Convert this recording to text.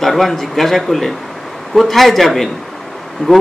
দারোয়ান জিজ্ঞাসা করলেন, কোথায় যাবেন?